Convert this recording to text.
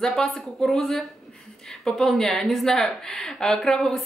Запасы кукурузы пополняю. Не знаю, крабовый